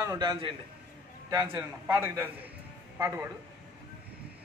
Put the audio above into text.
Dance చేయండి, dance చేయండి, పాటకి డాన్స్ చేయండి, పాట పాడు.